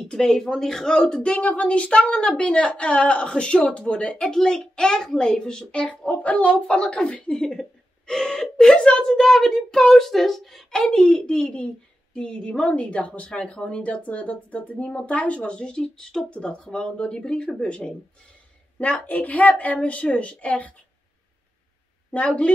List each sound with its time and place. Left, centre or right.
0.0 s speech: centre; by 4.2 s left
4.2 s a child's voice: centre
7.3 s a child's voice: centre
11.4 s a woman's voice: left
18.8 s speech: left
22.1 s speech: left